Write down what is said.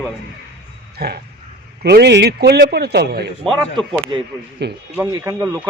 পাবেন না। হ্যাঁ, ক্লোরিন লিক করলে পরে তবে হয়ে যাবে। মারাত্মক পর্যায়ে এবং এখানকার লোকাল।